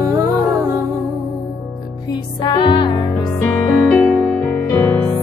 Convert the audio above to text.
The peace I receive.